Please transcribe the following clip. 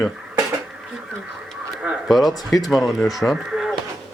Berat Hitman oynuyor şu an.